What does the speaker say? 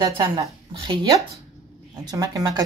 نخيط هانتوما كما.